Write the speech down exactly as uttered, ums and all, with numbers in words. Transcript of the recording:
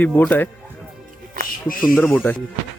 ही बोट आहे, खूप सुंदर बोट आहे.